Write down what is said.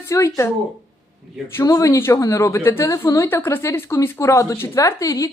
Працюйте. Що? Чому ви нічого не робите? Я працюю. Телефонуйте в Красилівську міську раду. Зачем? Четвертий рік.